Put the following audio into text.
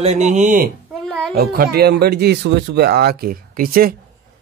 ले नहीं, अउ खटिया में बैठ जी सुबह सुबह आके, कैसे?